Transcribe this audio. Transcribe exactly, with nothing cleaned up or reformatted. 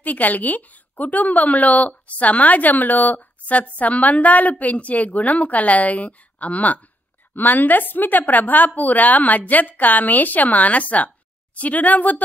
కలిగి కుటుంబంలో, సమాజంలో సత్సంబంధాలు పెంచే గుణము కల అమ్మ. మందస్మిత ప్రభాపూర మజ్జత్ కామేశ మానస, చిరునవ్వుతో.